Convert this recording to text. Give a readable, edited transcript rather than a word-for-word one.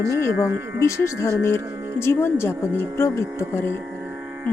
এবং বিশেষ ধরনের জীবনযাপনে প্রবৃত্ত করে।